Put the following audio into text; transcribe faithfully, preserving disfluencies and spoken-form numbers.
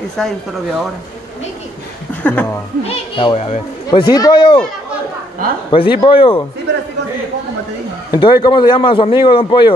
Quizás usted lo vio ahora. No, ya voy a ver. Pues sí, pollo. ¿Ah? Pues sí, pollo. Sí, pero sí con silicón, como te dije. Entonces, ¿cómo se llama su amigo, don Pollo?